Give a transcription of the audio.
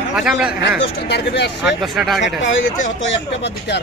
আচ্ছা, আমরা হ্যাঁ। 10টা টার্গেটে আসছে। 8-10টা টার্গেটে। সাতটা হয়ে গেছে, হয়তো একটা বা দুটা।